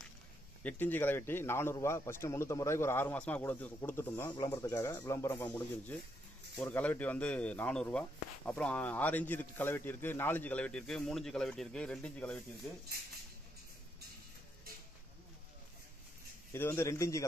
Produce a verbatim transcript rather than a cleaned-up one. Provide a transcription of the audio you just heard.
எட்டு இன்ச்சு களைவெட்டி நானூறுரூவா. ஃபஸ்ட்டு முந்நூற்றம்பது ரூபாய்க்கு ஒரு ஆறு மாதமாக கொடுத்து கொடுத்துட்டு இருந்தோம் விளம்பரத்துக்காக. விளம்பரம் இப்போ முடிஞ்சிருச்சு. ஒரு களைவெட்டி வந்து நானூறுரூவா. அப்புறம் ஆறு இன்ச்சு இருக்குது களைவெட்டி இருக்குது, நாலு இன்ச்சு களைவெட்டி இருக்குது, மூணு இன்ச்சு களைவெட்டி இருக்குது, ரெண்டு இன்ச்சு களைவெட்டி இருக்குது. இது வந்து ரெண்டு இன்ச்சு.